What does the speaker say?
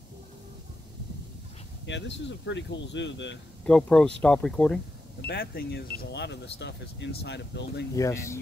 Yeah, this is a pretty cool zoo. The GoPro stop recording. The bad thing is a lot of the stuff is inside a building. Yes. And